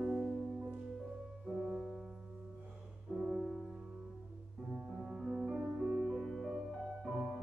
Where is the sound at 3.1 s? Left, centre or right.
Centre.